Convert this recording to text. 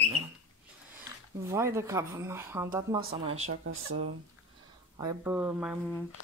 Vai de capul meu, am dat masa mai așa ca să aibă mai.